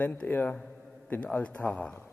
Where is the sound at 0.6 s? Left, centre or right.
Centre.